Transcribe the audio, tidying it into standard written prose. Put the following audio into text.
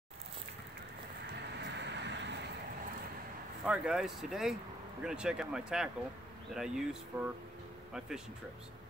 Alright guys, today we're going to check out my tackle that I use for my fishing trips.